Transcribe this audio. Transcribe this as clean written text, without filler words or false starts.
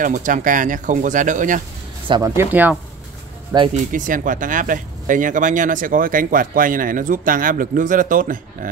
Là 100k nhé, không có giá đỡ nhá. Sản phẩm tiếp theo đây thì cái sen quạt tăng áp đây. Đây nha các bác nhá, nó sẽ có cái cánh quạt quay như này, nó giúp tăng áp lực nước rất là tốt này.